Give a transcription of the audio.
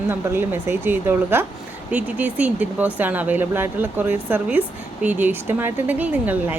നമ്പറിൽ message ചെയ്തോളുക. DTDC Indian post ആണ് available ആയിട്ടുള്ള courier service. Video ഇഷ്ടമായിട്ടുണ്ടെങ്കിൽ നിങ്ങൾ ലൈക്ക്.